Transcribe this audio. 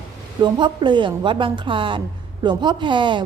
หลวงพ่อเปลือง วัดบางคลาน หลวงพ่อแพร